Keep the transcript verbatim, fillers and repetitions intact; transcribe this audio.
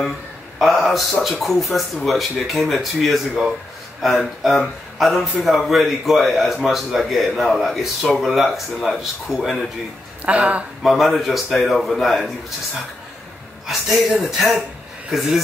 I, I was such a cool festival actually. I came here two years ago, and um, I don't think I really got it as much as I get it now. Like, it's so relaxing, like just cool energy. Uh-huh. Um, my manager stayed overnight, and he was just like, I stayed in the tent because.